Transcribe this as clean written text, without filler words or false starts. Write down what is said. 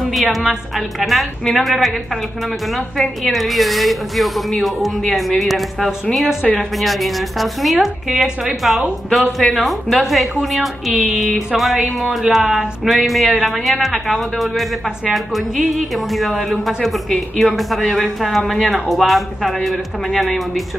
Un día más al canal. Mi nombre es Raquel, para los que no me conocen, y en el vídeo de hoy os llevo conmigo un día en mi vida en Estados Unidos. Soy una española viviendo en Estados Unidos. ¿Qué día es hoy, Pau? 12, ¿no? 12 de junio y son ahora mismo las 9:30 de la mañana. Acabamos de volver de pasear con Gigi, que hemos ido a darle un paseo porque iba a empezar a llover esta mañana, o va a empezar a llover esta mañana, y hemos dicho,